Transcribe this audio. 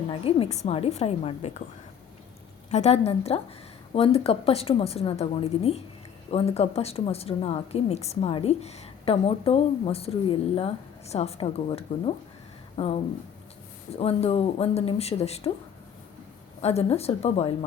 ಚೆನ್ನಾಗಿ ಮಿಕ್ಸ್ ಮಾಡಿ ಫ್ರೈ ಮಾಡಬೇಕು. ಅದಾದ ನಂತರ ಒಂದು ಕಪ್ಪಷ್ಟು ಮೊಸರನ್ನ ತೊಗೊಂಡಿದ್ದೀನಿ. ಒಂದು ಕಪ್ಪಷ್ಟು ಮೊಸರನ್ನ ಹಾಕಿ ಮಿಕ್ಸ್ ಮಾಡಿ ಟೊಮೊಟೊ ಮೊಸರು ಎಲ್ಲ ಸಾಫ್ಟ್ ಆಗೋವರೆಗೂ ಒಂದು ನಿಮಿಷದಷ್ಟು ಅದನ್ನು ಸ್ವಲ್ಪ ಬಾಯ್ಲ್.